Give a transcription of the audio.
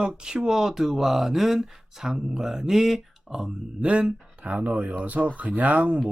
키워드와는 상관이 없는 단어여서 그냥.